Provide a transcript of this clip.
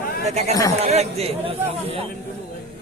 কাকার কাছে ভালো লাগছে।